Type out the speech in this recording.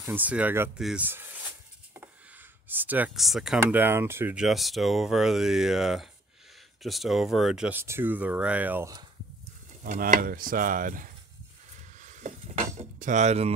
You can see I got these sticks that come down to just over or just to the rail on either side, tied in.